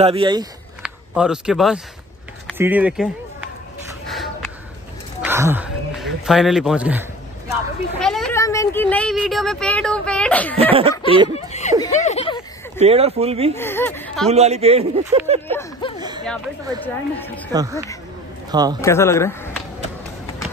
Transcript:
अभी आई और उसके बाद सीढ़ी देखे, हाँ, फाइनली पहुंच गए। हेलो एवरीवन, मैं इनकी नई वीडियो में पेड़ हूँ, पेड़। पेड़ और फूल भी, फूल वाली पेड़। यहाँ पे तो बच्चा है ना। हाँ, कैसा लग रहा है?